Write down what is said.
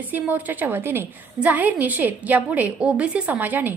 मोर्चाच्या वतीने जाहीर निषेध. यापुढे ओबीसी समाजाने.